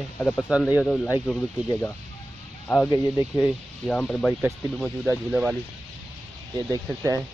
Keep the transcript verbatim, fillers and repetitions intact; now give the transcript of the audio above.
अगर पसंद आई हो तो लाइक ज़रूर कीजिएगा। आगे ये देखिए, यहाँ पर बड़ी कश्ती भी मौजूद है झूले वाली, ये देख सकते हैं।